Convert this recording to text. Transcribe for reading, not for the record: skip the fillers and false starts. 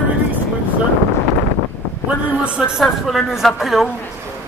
Released Winston, when he was successful in his appeal,